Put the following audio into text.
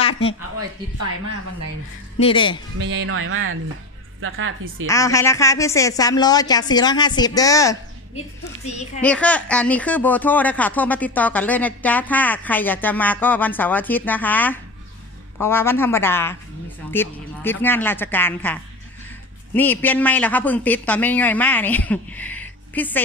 าทนี่ เอาอ้อยติดป้ายมาว่าไง นี่เด้ แม่ใหญ่หน่อยมานี่ ราคาพิเศษ เอาให้ราคาพิเศษ 300 จาก 450 เด้อ มีทุกสีค่ะ นี่คือเบอร์โทรนะคะ โทรมาติดต่อกันเลยนะจ๊ะ ถ้าใครอยากจะมาก็วันเสาร์อาทิตย์นะคะ เพราะว่าวันธรรมดา มีสอง ติด สี ติดงานราชการค่ะ นี่เปลี่ยนใหม่แล้วค่ะ เพิ่งติดตอนแม่ย่อยมานี่ พิเศ